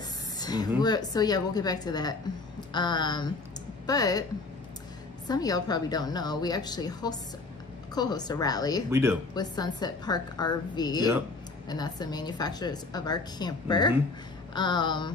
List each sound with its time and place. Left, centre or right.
0.4 s a sound: centre
0.7 s a woman's voice: centre
5.3 s a woman's voice: centre